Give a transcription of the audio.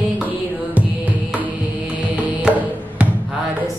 ހިރުގެ. ހާދަ.